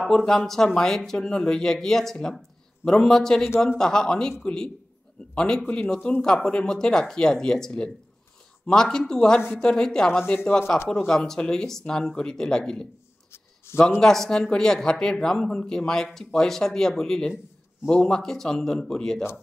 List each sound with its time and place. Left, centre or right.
0.1 s a man's voice: centre